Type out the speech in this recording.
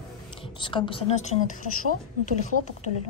То есть, как бы, с одной стороны, это хорошо, ну, то ли хлопок, то ли лен.